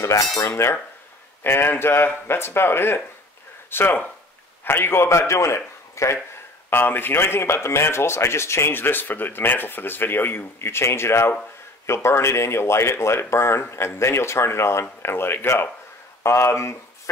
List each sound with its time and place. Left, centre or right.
0.5 s a man's voice: left
6.7 s speech: left